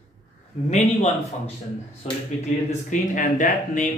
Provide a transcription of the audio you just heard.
Many one function. So let me clear the screen, and that name